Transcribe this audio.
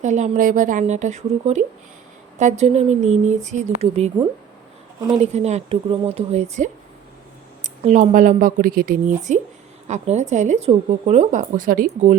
তাহলে আমরা এবার রান্নাটা শুরু করি। তার জন্য আমি নিয়ে নিয়েছি দুটো বেগুন। আমার এখানে 8 টুকরো মতো হয়েছে, লম্বা লম্বা করে কেটে নিয়েছি। আপনারা চাইলে চৌকো করেও বা গোল।